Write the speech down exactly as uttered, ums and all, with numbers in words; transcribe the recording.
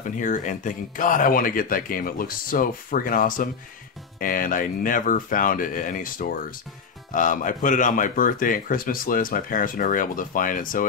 In here and thinking, God, I want to get that game. It looks so freaking awesome. And I never found it at any stores. Um, I put it on my birthday and Christmas list. My parents were never able to find it. So.